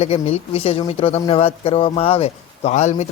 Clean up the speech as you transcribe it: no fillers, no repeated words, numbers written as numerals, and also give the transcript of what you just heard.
કે મિલ્ક વિશે જો મિત્રો તમને વાત કરવામાં આવે તો હાલ મિત્રો.